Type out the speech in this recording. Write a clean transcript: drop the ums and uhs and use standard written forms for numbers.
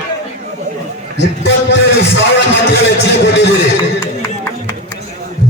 27,000 ಮತಗಳು ಹೆಚ್ಚಿಗೆ ಕೊಟ್ಟಿದ್ದೀರಿ.